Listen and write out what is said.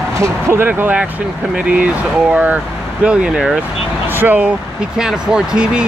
Political action committees or billionaires. So he can't afford TV.